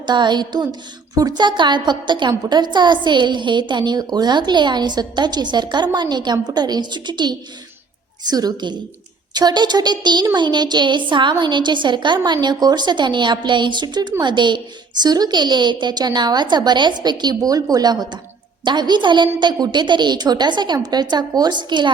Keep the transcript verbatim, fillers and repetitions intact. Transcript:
आता इथून पुढचा काळ फक्त कॅम्प्युटरचा असेल हे त्याने ओळखले आणि स्वतःची सरकारमान्य कॅम्प्युटर इन्स्टिट्यूट सुरू केली. छोटे छोटे तीन महिन्याचे, सहा महिन्याचे सरकारमान्य कोर्स त्याने आपल्या इन्स्टिट्यूटमध्ये सुरू केले. त्याच्या नावाचा बऱ्याचपैकी बोलबाला होता. दहावी झाल्यानंतर कुठेतरी छोटासा कॅम्प्युटरचा कोर्स केला.